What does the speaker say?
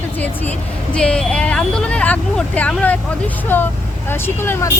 চেয়েছি যে আন্দোলনের আগ মুহূর্তে আমরা এক অদৃশ্য শিকলের মাধ্যমে।